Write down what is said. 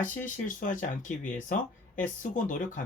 다시 실수하지 않기 위해서 애쓰고 노력하면.